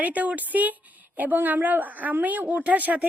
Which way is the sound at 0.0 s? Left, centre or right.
Right.